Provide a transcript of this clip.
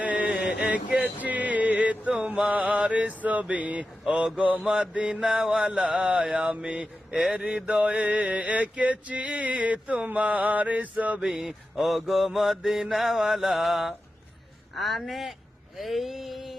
এঁকেছি তোমার ছবি, ওগো মদিনাওয়ালা, আমি এ হৃদয়ে এঁকেছি তোমার ছবি, ওগো মদিনাওয়ালা। আমি এই।